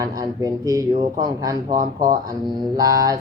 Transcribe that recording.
อันเป็นที่อยู่ของท่านพร้อม ขออัลลา